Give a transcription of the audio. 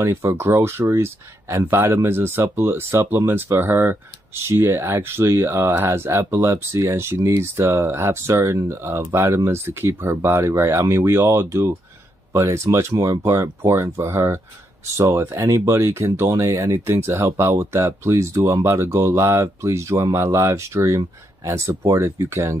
Money for groceries and vitamins and supplements for her. She actually has epilepsy and she needs to have certain vitamins to keep her body right. I mean, we all do, but it's much more important for her. So if anybody can donate anything to help out with that, please do. I'm about to go live. Please join my live stream and support if you can.